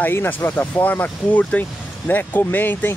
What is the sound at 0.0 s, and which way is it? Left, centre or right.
Speech, left.